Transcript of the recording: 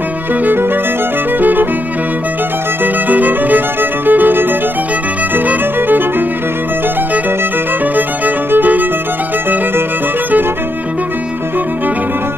(no speech)